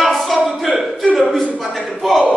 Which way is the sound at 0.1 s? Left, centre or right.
Centre.